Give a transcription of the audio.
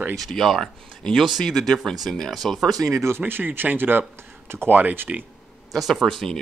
HDR, and you'll see the difference in there. So the first thing you need to do is make sure you change it up to Quad HD. That's the first thing you need.